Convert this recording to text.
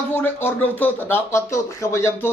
Fuune hordoftoota, daawwattoota, kabajamtoota.